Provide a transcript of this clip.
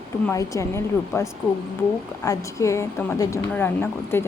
To my channel Rupa's cook book. আজকে তোমাদের জন্য রান্না করতে।